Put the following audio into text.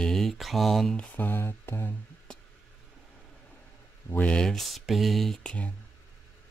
Confident with speaking.